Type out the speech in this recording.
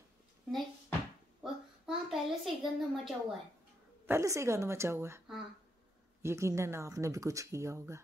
नहीं, वहाँ पहले से ही गंद मचा हुआ है। पहले से ही गंद मचा हुआ है? हाँ। यकीनन आपने भी कुछ किया होगा।